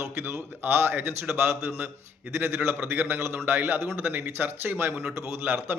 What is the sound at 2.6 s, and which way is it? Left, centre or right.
Speech, right.